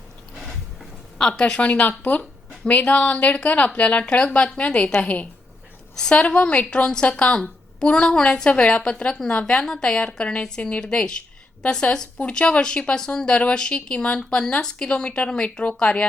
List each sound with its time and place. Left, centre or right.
0.3 s a sound: centre
1.4 s a woman's voice: centre
1.6 s a woman's voice: left